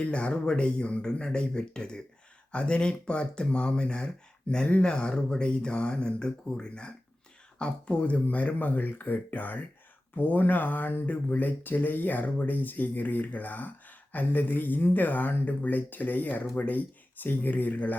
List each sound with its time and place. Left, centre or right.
0.0 s speech: left